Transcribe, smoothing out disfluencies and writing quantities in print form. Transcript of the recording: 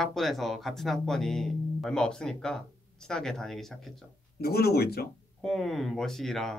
학번에서 같은 학번이 얼마 없으니까 친하게 다니기 시작했죠. 누구누구 있죠? 홍, 머시기랑.